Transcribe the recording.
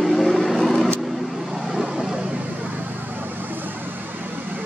(no speech)